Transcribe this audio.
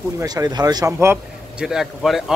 পূর্ণিমা শাড়ি ধারা সম্ভব, যেটা একবারে।